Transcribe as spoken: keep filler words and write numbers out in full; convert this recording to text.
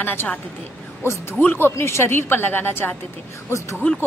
चाहते थे, उस धूल को अपने शरीर पर लगाना चाहते थे, उस धूल को।